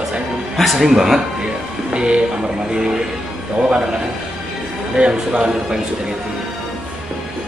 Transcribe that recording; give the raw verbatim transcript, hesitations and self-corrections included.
Saya Ah, sering banget. Iya, di kamar mandi cowok kadang-kadang ada yang suka nyerupain security.